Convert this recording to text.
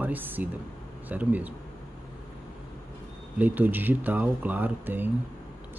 Parecida, sério mesmo. Leitor digital, claro, tem.